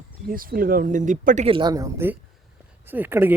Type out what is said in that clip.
పీస్ఫుల్గా ఉండింది, ఇప్పటికీ ఇలానే ఉంది. సో ఇక్కడ.